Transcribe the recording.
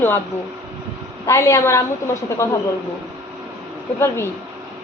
আব্বু, তাইলে আমার আম্মু তোমার সাথে কথা বলবো, বুঝতে পারবি?